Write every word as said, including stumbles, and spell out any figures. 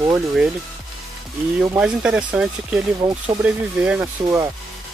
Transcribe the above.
Olho ele. E o mais interessante é que eles vão sobreviver na sua.